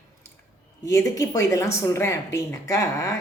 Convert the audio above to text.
எதுக்கு இப்போ இதெல்லாம் சொல்கிறேன் அப்படின்னாக்கா,